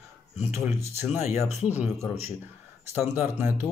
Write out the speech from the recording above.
Ну, то ли цена, я обслуживаю, короче, стандартное ТО.